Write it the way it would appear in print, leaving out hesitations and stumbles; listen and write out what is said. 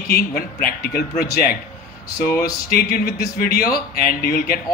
Making one practical project. So stay tuned with this video and you will get